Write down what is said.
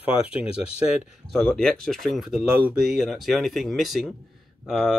5 string, as I said. So I got the extra string for the low B, and that's the only thing missing.